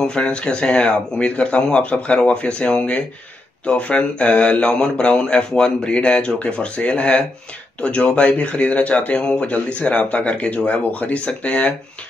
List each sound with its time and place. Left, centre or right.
0.0 s speech: centre